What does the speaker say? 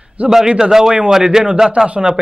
زه به هغوی ته دا وایم، والدینو، دا تاسو نه.